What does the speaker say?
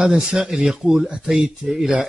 هذا سائل يقول: أتيت إلى